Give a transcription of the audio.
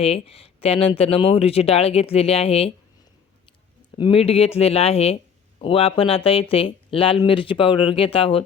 त्यानंतर मोहरीची डाळ घेतलेली आहे, मीठ घेतलेलं आहे व आपण आता येथे लाल मिरची पावडर घेत आहोत.